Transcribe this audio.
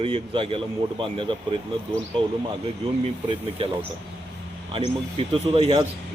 एक जाग्याला मोठ बांधण्याचा प्रयत्न दोन पावलं मागं घेऊन मी प्रयत्न केला होता आणि मग तिथंसुद्धा ह्याच.